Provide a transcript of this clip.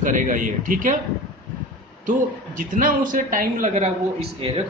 करेगा ये, ठीक है। तो जितना उसे टाइम लग रहा है वो इस एरे।